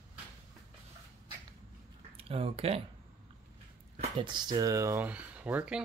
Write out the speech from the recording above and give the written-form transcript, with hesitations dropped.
Okay, it's still working.